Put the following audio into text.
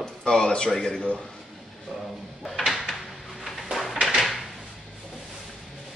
Oh, that's right, you gotta go.